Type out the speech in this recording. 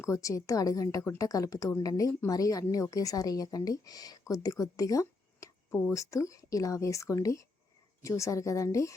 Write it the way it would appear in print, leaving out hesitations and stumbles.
ఇంకో చేత్తో అడుగంటకుండా కలుపుతూ ఉండండి. మరీ అన్నీ ఒకేసారి వేయకండి, కొద్ది కొద్దిగా పోస్తూ ఇలా వేసుకోండి. చూసారు కదండి.